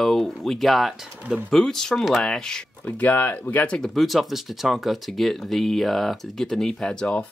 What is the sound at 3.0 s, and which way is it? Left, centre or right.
Speech, left.